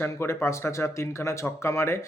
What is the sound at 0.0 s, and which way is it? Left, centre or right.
A man's voice, left.